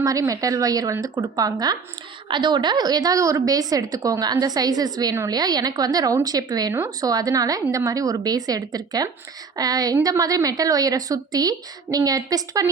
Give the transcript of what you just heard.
மாதிரி metal wire வந்து கொடுப்பாங்க. அதோட ஏதாவது ஒரு பேஸ் எடுத்துக்கோங்க. அந்த சைஸஸ் வேணும் இல்லையா? எனக்கு வந்து ரவுண்ட் ஷேப் வேணும். ஸோ அதனால் இந்த மாதிரி ஒரு பேஸ் எடுத்திருக்கேன். இந்த மாதிரி மெட்டல் ஒயரை சுற்றி நீங்கள் ட்விஸ்ட் பண்ணி.